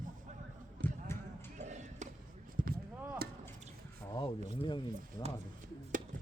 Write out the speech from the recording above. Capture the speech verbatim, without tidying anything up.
아, 우리 영민 형님 있구나.